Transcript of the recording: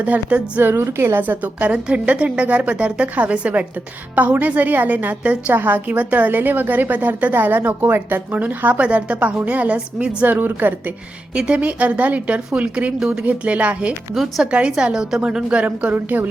पदार्थ जरूर केला जातो, कारण थंड थंडगार पदार्थ खावेसे वाटतात. पाहुणे जरी आले ना तर चहा किंवा तळलेले वगैरे पदार्थ द्यायला नको वाटतात, म्हणून हा पदार्थ पाहुणे आल्यास मी जरूर करते. इथे मी अर्धा लिटर फुल क्रीम दूध घेतलेलं आहे. दूध सकाळीच आलं होतं म्हणून गरम करून ठेवले.